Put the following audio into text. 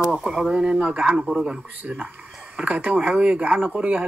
Waa ku codaynaynaa, gacanna qorigaan ku sidanaa. Marka tan waxaa weeye gacanna qoriga.